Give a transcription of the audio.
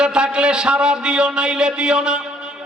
থাকলে সারা দিও, নাইলে দিও না।